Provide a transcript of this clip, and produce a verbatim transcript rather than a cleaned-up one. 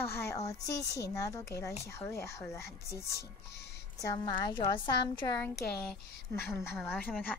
就係我之前啦，都幾耐以前，好似係去旅行之前就買咗三張嘅，唔係唔係買咗三張卡。